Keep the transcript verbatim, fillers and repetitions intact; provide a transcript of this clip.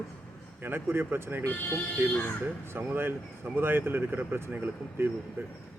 எனக்குரிய பிரச்சனைகளுக்கும் தீர்வு உண்டு, சமுதாய சமுதாயத்தில் இருக்கிற பிரச்சனைகளுக்கும் தீர்வு உண்டு.